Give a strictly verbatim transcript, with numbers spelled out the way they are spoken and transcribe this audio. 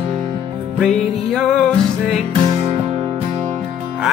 The radio sings.